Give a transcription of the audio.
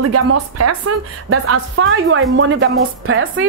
Monogamous person. That's as far you are a monogamous person.